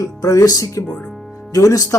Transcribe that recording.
പ്രവേശിക്കുമ്പോഴും ജോലി.